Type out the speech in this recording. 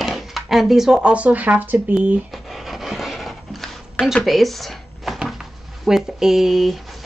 And these will also have to be interfaced with a